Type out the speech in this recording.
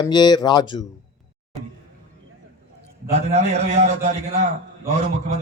MA Raju. గత నెల 26వ తారీఖున గౌరవ ముఖ్యమంత్రి.